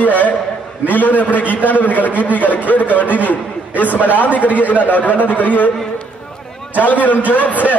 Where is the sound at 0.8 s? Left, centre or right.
Left.